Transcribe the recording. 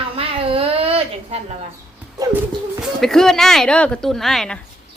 เอามา เออ จังซั่นละวะ ไปคืนอ้ายเด้อ การ์ตูนอ้ายนะ